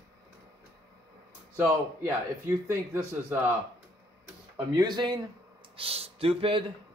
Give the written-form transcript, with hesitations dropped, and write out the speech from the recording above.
So, yeah, if you think this is amusing, stupid,